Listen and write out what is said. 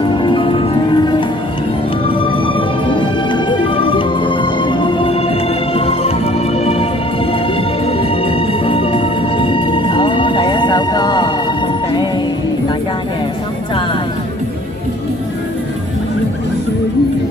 好，第一首歌送俾大家嘅《心債》。